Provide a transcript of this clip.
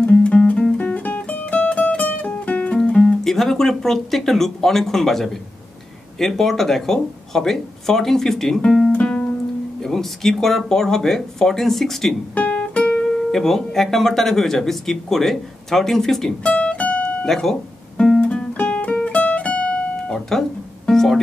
এভাবে করে প্রত্যেকটা লুপ অনেকক্ষণ বাজাবে। এরপরটা দেখো হবে 14 15 এবং স্কিপ করার পর হবে 14 16 এবং এক নাম্বার তারে হয়ে যাবে স্কিপ করে 13 15। দেখো অর্থাৎ 14।